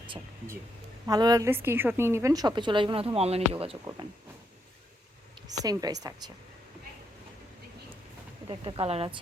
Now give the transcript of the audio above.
জি। ভালো লাগলে স্ক্রিনশট নিয়ে নেবেন, শপে চলে আসবেন অথবা অনলাইনে যোগাযোগ করবেন। সেম প্রাইস থাকছে। এটা একটা কালার আছে।